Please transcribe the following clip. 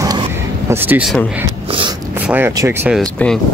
Let's do some fly out tricks out of this bank.